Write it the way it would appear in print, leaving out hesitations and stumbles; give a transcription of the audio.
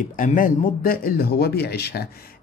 يبقى ما المدة اللي هو بيعيشها.